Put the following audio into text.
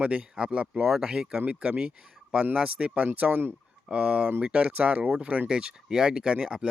मध्ये आपला प्लॉट आहे. कमीत कमी 50 ते 55 मीटरचा रोड फ्रंटेज या ठिकाणी आपल्याला.